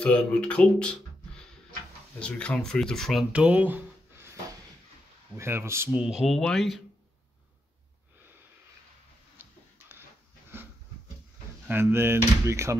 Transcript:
Fernwood Court. As we come through the front door, we have a small hallway, and then we come